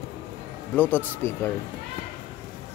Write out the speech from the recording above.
Bluetooth speaker.